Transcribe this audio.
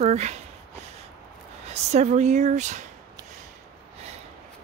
For several years.